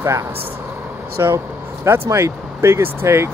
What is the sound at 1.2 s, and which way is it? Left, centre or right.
Speech, right.